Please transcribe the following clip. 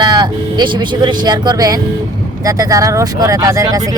বেশি বেশি করে শেয়ার করবেন, যাতে যারা রোষ করে তাদের কাছে।